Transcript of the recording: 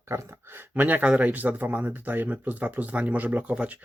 karta. Maniacal Rage za 2 many dodajemy plus 2 plus 2, nie może blokować.